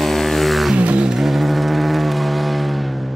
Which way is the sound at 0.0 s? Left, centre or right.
Centre.